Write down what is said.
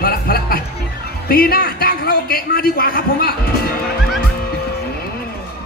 พอละพอละไป ปีหน้าจ้างคาราโอเกะมาดีกว่าครับผมว่า